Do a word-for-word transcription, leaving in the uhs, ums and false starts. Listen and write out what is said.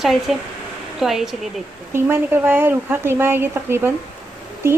Style से। तो आइए चलिए देखते हैं। कीमा निकलवाया है, रूखा कीमा है ये, तकरीबन तीन।